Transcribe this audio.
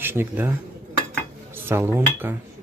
Да, соломка.